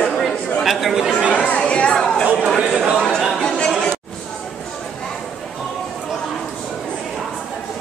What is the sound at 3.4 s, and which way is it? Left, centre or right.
Chatter, centre.